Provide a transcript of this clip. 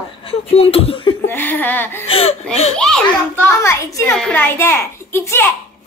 本当だよ。ねえ、ねえ、ママ1の位で1。